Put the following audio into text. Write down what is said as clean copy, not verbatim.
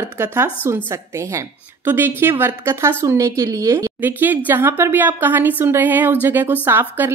व्रत कथा सुन सकते हैं। तो देखिए, व्रत कथा सुनने के लिए देखिए जहां पर भी आप कहानी सुन रहे हैं उस जगह को साफ कर।